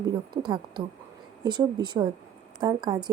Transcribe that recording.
বিরক্ত থাকত। এসব বিষয় তার কাজে।